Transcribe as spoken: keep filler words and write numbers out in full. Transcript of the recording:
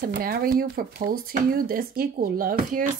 To marry you, propose to you. There's equal love here.